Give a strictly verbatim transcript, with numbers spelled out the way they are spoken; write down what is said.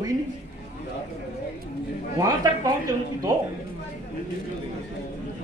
हुई नहीं, वहां तक पहुंचे उनकी दो।